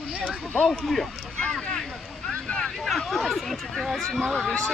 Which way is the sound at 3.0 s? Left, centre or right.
Centre.